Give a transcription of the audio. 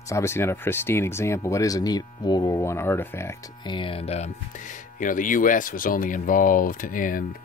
It's obviously not a pristine example, but it is a neat World War I artifact. And, you know, the U.S. was only involved in